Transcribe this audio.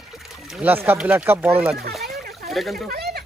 Glass cup, blood carp বড় লাগবে। এটা কিন্তু।